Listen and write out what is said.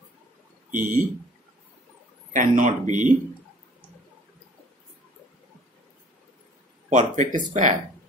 E cannot be perfect square.